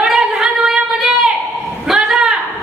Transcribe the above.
एवढ्या लहान वयामध्ये माझा.